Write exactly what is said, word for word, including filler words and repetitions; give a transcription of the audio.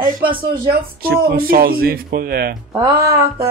Aí passou o gel, ficou Tipo um solzinho, ficou... É. Ah, tá.